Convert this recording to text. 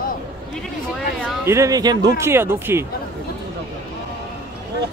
이름이 뭐예요? 이름이 걔 노키예요, 노키.